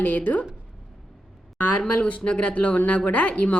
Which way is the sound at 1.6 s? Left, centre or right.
Left.